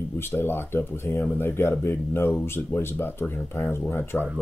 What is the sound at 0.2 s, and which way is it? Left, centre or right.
Speech, left.